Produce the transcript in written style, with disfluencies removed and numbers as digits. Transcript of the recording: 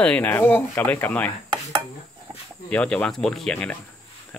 นี่นะ โอ้ กำเลย กำหน่อย เดี๋ยวจะวางบนเขียงนี่แหละ